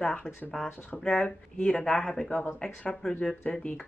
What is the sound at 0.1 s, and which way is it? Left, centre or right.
Speech, left.